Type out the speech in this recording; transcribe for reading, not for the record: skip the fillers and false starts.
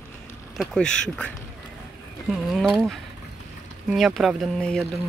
Такой шик. Но неоправданный, я думаю.